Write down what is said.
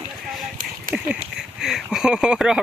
โอ้โหรอบ